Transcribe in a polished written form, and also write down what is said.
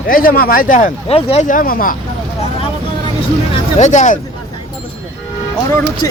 এই যে মামা, এই দেখেন, এই যে মামা, এই দেখেন। হচ্ছে।